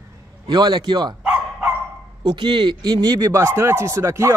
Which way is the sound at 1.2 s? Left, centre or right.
Centre.